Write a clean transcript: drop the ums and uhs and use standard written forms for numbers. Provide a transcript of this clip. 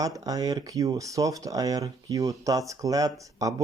ARQ, Soft ARQ, Tasklet або